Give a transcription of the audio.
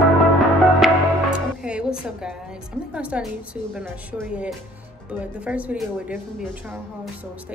Okay, what's up, guys? I'm not gonna start on YouTube, I'm not sure yet, but the first video will definitely be a try haul, so stay.